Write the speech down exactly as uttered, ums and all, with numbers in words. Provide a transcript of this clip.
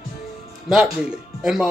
Not really. In my